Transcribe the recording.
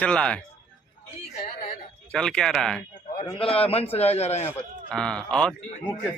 चल रहा है, चल क्या रहा है? रंगा लगा, मंच सजाया जा रहा है यहाँ पर। हाँ, और मुख्य।